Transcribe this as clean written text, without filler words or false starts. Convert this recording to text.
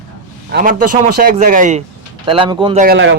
আমার তো সমস্যা এক জায়গায়, তাহলে আমি কোন জায়গায় লাগাবো?